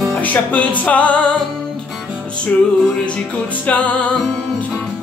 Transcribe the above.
A shepherd's hand, as soon as he could stand.